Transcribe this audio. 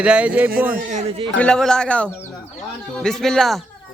এটা এই যে বিসমিল্লাহ বলে আগাও, বিসমিল্লাহ।